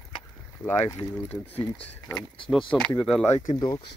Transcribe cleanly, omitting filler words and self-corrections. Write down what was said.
Livelihood and feet. And it's not something that I like in dogs.